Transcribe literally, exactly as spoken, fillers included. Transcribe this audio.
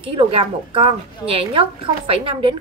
ki lô gam một con, nhẹ nhất không phẩy năm đến.